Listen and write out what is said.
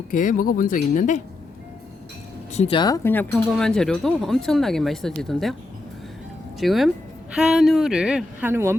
이렇게 먹어본 적이 있는데 진짜 그냥 평범한 재료도 엄청나게 맛있어지던데요. 지금 한우.